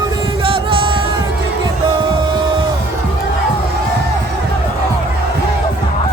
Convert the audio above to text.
우리가 다 지킨다.